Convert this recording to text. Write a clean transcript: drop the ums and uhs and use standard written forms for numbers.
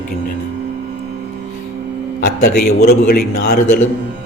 இருக்கின்றன. அத்தகைய உறவுகளின் ஆறுதலும்.